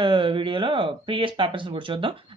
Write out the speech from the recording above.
వీడియోలో ప్రీవియస్ పేపర్స్ని కూడా చూద్దాం.